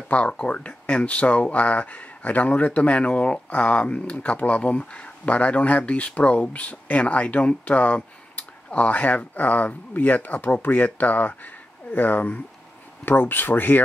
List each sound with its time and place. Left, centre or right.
0.1 s speech: left